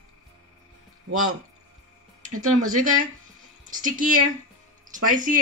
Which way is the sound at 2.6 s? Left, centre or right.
Right.